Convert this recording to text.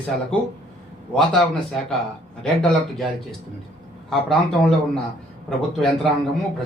ప్రదేశాలకు వాతావరణ శాఖ రెడ్ అలర్ట్ జారీ చేస్తుంది. ఆ ప్రాంతంలో ఉన్న ప్రభుత్వ యంత్రాంగము,